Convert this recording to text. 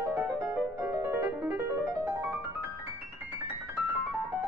(no speech)